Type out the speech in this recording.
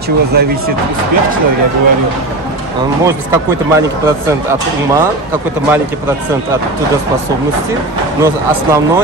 Чего зависит успех человека, я говорю, может быть, какой-то маленький процент от ума, какой-то маленький процент от трудоспособности, но основное.